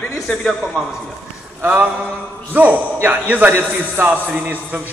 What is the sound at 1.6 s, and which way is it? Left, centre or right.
A man's voice, right.